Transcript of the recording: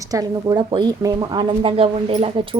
కష్టాలను కూడా పోయి మేము ఆనందంగా ఉండేలాగా.